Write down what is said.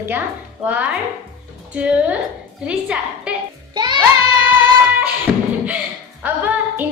1 2 3 start. അപ്പൊ.